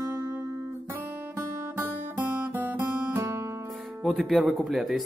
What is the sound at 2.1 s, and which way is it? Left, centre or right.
Guitar, right.